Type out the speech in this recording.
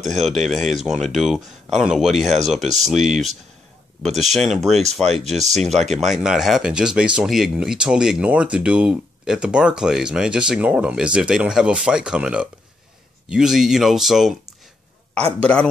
The hell David Haye is going to do. I don't know what he has up his sleeves, but the Shannon Briggs fight just seems like it might not happen just based on he totally ignored the dude at the Barclays, man. Just ignored him as if they don't have a fight coming up. Usually, you know, so I don't.